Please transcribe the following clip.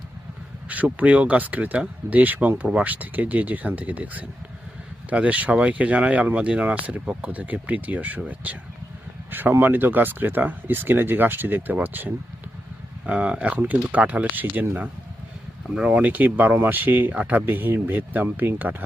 সুপ্রিয় গাছ ক্রেতা, দেশ এবং প্রবাস থেকে যে যেখান থেকে দেখছেন তাদের সবাইকে জানাই আলমাদিনা নার্সারির পক্ষ থেকে প্রীতি ও শুভেচ্ছা। সম্মানিত গাছ ক্রেতা, স্ক্রিনে যে গাছটি দেখতে পাচ্ছেন, এখন কিন্তু কাঁঠালের সিজন না। আপনারা অনেকেই 12 মাসি আঠাবিহীন ভিয়েতনাম পিঙ্ক কাঁঠাল।